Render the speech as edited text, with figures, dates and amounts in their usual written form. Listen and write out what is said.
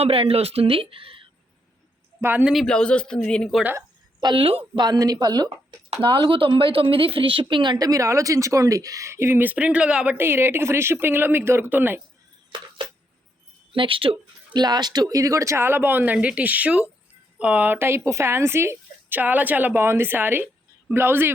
బ్రాండ్లో వస్తుంది. బాందిని బ్లౌజ్ వస్తుంది దీనికి కూడా. పళ్ళు బాందిని పళ్ళు. 499 ఫ్రీ షిప్పింగ్ అంటే మీరు ఆలోచించుకోండి. ఇవి మిస్ప్రింట్లో కాబట్టి ఈ రేటుకి ఫ్రీ షిప్పింగ్లో మీకు దొరుకుతున్నాయి. నెక్స్ట్ లాస్ట్ ఇది కూడా చాలా బాగుందండి. Tissue type fancy, చాలా చాలా బాగుంది శారీ. బ్లౌజ్.